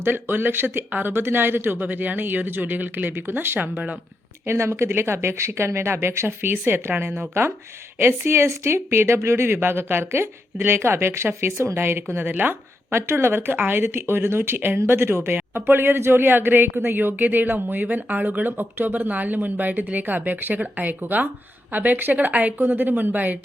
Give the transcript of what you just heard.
മുതൽ 1,60,000 രൂപ വരെയാണ് ഈ ഒരു ജോലികൾക്ക് ലഭിക്കുന്ന ശമ്പളം. ഇനി നമുക്ക് ഇതിലേക്ക് അപേക്ഷിക്കാൻ വേണ്ട അപേക്ഷാ ഫീസ് എത്രയാണെന്ന് നോക്കാം. SC, ST, PWD വിഭാഗക്കാർക്ക് ഇതിലേക്ക് അപേക്ഷാ ഫീസ് ഉണ്ടായിരിക്കുന്നതല്ല. മറ്റുള്ളവർക്ക് 1180 രൂപയാണ്. അപ്പോൾ ഈ ഒരു ജോലി ആഗ്രഹിക്കുന്ന യോഗ്യതയുള്ള മുഴുവൻ ആളുകളും ഒക്ടോബർ 4-ന് മുൻപായിട്ട് ഇതിലേക്ക് അപേക്ഷകൾ അയക്കുക. അപേക്ഷകൾ അയക്കുന്നതിന് മുൻപായിട്ട്.